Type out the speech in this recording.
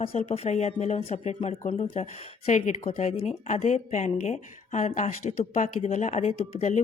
ಸ್ವಲ್ಪ ಫ್ರೈ ಆದಮೇಲೆ ಒಂದು ಸಪ್ರೇಟ್ ಮಾಡಿಕೊಂಡು ಸೈಡ್ಗೆ ಇಟ್ಕೋತಾ ಇದ್ದೀನಿ. ಅದೇ ಪ್ಯಾನ್ಗೆ ಅಷ್ಟೇ ತುಪ್ಪ ಹಾಕಿದ್ದೀವಲ್ಲ, ಅದೇ ತುಪ್ಪದಲ್ಲಿ.